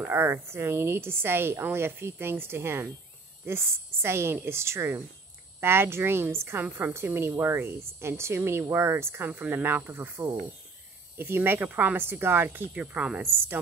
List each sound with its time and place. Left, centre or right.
0.0 s a woman's voice: right; by 13.2 s centre